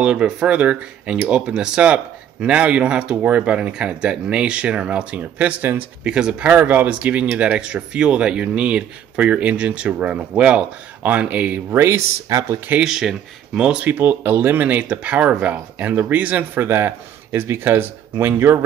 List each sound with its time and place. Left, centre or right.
0.0 s speech: centre
6.0 s speech: centre
11.7 s speech: right
12.5 s speech: right
12.8 s speech: centre
13.8 s speech: right